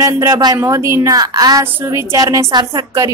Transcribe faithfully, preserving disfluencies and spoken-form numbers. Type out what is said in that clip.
નરેન્દ્રભાઈ મોદીના આ સુવિચારને સાર્થક કર્યું.